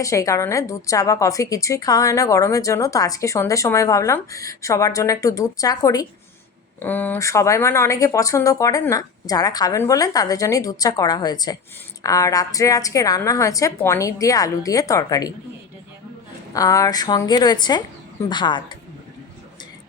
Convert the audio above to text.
সেই কারণে দুধ চা বা কফি কিছুই খাওয়া হয় না গরমের জন্য। তো আজকে সন্ধ্যের সময় ভাবলাম সবার জন্য একটু দুধ চা করি। সবাই মানে অনেকে পছন্দ করেন না, যারা খাবেন বলেন তাদের জন্যই দুধ চা করা হয়েছে। আর রাত্রে আজকে রান্না হয়েছে পনির দিয়ে আলু দিয়ে তরকারি, আর সঙ্গে রয়েছে ভাত।